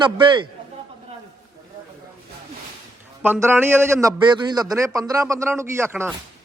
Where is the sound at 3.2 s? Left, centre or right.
Centre.